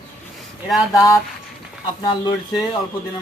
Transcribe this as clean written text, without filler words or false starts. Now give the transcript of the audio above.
এরা দাঁত আপনার লড়ছে অল্প দিনের।